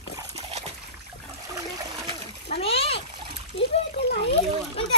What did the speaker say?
มาแม่นี่เป็นอะไรมันจะ